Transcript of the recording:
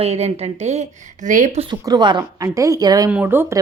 ఏదేంటంటే రేపు శుక్రవారం అంటే 23.